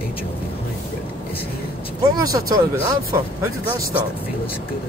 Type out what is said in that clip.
What was I talking about that for? How did that start? Feel as good.